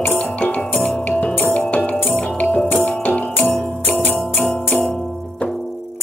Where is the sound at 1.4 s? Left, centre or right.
Left.